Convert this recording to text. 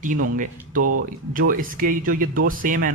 होंगे। तो जो इसके जो ये दो सेम है।